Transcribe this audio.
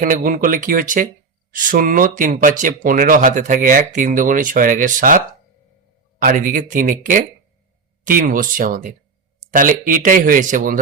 এখানে গুণ করলে কি হচ্ছে? 0, 3 5 15, হাতে থাকে 1, 3 দুগুণে 6 একে 7, আর এদিকে 3 একে 3 বসছে আমাদের। তাহলে এটাই হয়েছে বন্ধুরা।